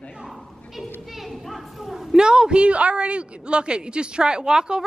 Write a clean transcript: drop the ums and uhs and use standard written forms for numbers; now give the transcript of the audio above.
It's thin, not storm. No, he already, look at, just try, walk over.